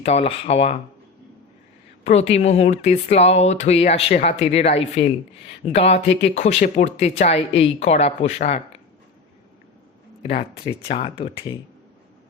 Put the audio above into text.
শীতল হাওয়া। প্রতি মুহূর্তে স্লথ হয়ে আসে হাতের রাইফেল, গা থেকে খসে পড়তে চায় এই কড়া পোশাক। রাত্রে চাঁদ ওঠে।